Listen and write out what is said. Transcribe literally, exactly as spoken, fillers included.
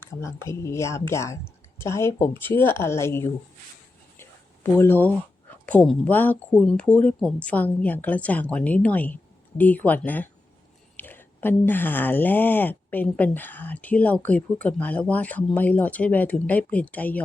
กำลังพยายามอยากจะให้ผมเชื่ออะไรอยู่ ปัวโร ผมว่าคุณพูดให้ผมฟังอย่างกระจ่างกว่านี้หน่อยดีกว่านะ ปัญหาแรกเป็นปัญหาที่เราเคยพูดกันมาแล้วว่าทำไมลอร์ดแชดเวลล์ถึงได้เปลี่ยนใจยอม